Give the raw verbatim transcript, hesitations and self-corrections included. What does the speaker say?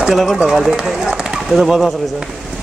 त्यसलाई पनि ढकाल्थ्यो, त्यो त बदमास रहेछ।